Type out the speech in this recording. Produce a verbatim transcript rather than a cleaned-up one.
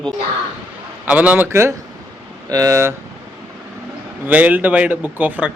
അപ്പൊ നമുക്ക് World Wide Book of.